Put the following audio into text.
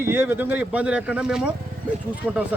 ఏ విధంగా ఇబ్బంది లేకుండా మేము చూసుకుంటాం సార్.